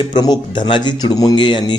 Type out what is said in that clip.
प्रमुख धनाजी चुडमुंगे यांनी.